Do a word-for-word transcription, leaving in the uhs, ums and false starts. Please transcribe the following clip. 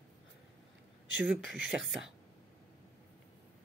Je veux plus faire ça.